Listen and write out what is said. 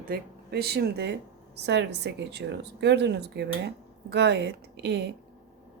Ve şimdi servise geçiyoruz. Gördüğünüz gibi gayet iyi.